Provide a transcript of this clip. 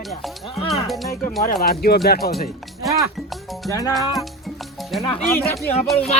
ખબર નહીં કે મારે વાઘ જેવો બેઠો છે. જેના જેના ઈ નથી સાંભળવું.